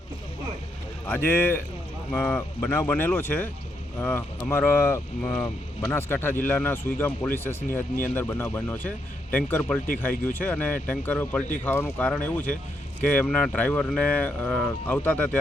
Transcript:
આજે બનાવ બનેલો છે. અમારા બનાસકાંઠા જિલ્લાના સુઈગામ પોલીસ સ્ટેશનની હદની અંદર બનાવ બન્યો છે. ટેન્કર પલટી ખાઈ ગયું છે અને ટેન્કર પલટી ખાવાનું કારણ એવું છે કે એમના ડ્રાઈવરને આવતા હતા.